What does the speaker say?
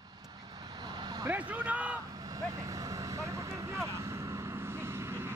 3-1. Vete. Vale, potencia.